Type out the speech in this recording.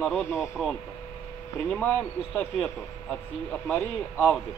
Народного фронта. Принимаем эстафету от Марии Авдыш.